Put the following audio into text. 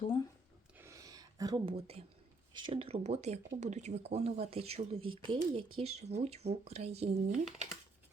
До роботи. Щодо роботи, яку будуть виконувати чоловіки, які живуть в Україні.